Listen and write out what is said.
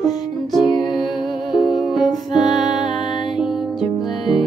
And you will find your place.